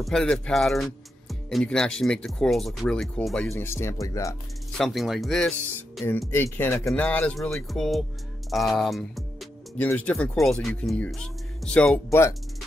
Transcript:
Repetitive pattern, and you can actually make the corals look really cool by using a stamp like that. Something like this in Acan Echinata is really cool. You know, there's different corals that you can use. So, but